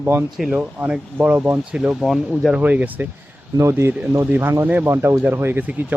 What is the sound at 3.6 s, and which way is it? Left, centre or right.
Speech, right.